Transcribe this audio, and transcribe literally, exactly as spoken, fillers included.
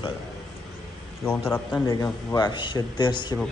Yon tarafdan lekin вообще дерзкий bo'lib.